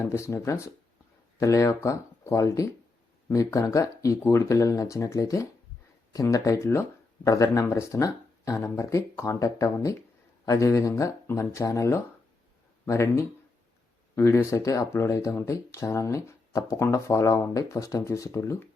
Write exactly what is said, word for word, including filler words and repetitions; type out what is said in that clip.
కనిపిస్తున్నాయి ఫ్రెండ్స్ పిల్ల యొక్క క్వాలిటీ. మీకు కనుక ఈ కోడి పిల్లలు నచ్చినట్లయితే కింద టైటిల్లో బ్రదర్ నెంబర్ ఇస్తున్నా, ఆ నెంబర్కి కాంటాక్ట్ అవ్వండి. అదేవిధంగా మన ఛానల్లో మరిన్ని వీడియోస్ అయితే అప్లోడ్ అవుతూ ఉంటాయి. ఛానల్ని తప్పకుండా ఫాలో అవ్వండి ఫస్ట్ టైం చూసేటోళ్ళు.